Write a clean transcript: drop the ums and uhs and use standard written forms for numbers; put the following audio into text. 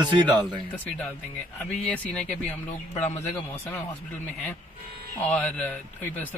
तस्वीर डाल देंगे। तस्वीर डाल देंगे। अभी ये सीन है कि अभी हम लोग बड़ा मज़े का मौसम है, हॉस्पिटल में हैं और अभी बस।